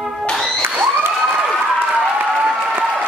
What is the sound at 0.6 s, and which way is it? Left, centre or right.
Applause, right.